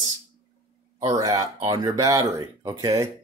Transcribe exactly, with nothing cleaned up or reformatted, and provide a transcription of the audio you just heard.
are at on your battery, okay?